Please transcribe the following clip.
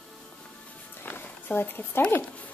So let's get started.